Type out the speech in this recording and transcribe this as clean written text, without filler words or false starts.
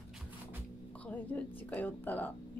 これ以上近寄ったら。